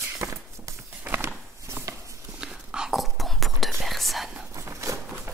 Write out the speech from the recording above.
Un groupon pour deux personnes.